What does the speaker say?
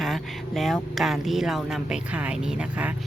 แล้วการที่เรานำไปขายนี้นะคะ